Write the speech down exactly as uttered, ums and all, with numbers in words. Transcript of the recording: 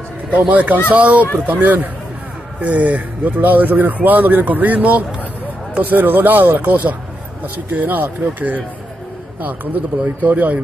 Estamos más descansados, pero también eh, de otro lado ellos vienen jugando, vienen con ritmo. Entonces de los dos lados las cosas. Así que nada, creo que nada, contento por la victoria. Y